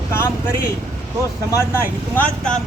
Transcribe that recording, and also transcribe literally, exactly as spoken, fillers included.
કામ કરી તો સમાજના હિતમાં જ કામ.